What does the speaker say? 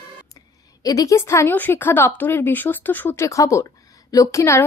এদিকে স্থানীয় শিক্ষা দপ্তরের বিশ্বস্ত সূত্রে খবর, লক্ষ্মীনারায়ণ।